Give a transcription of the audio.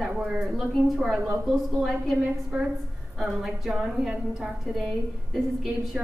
That we're looking to our local school IPM experts, like John, we had him talk today. This is Gabe.